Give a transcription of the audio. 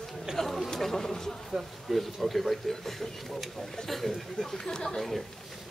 Good. Okay, right there. Okay. Right here.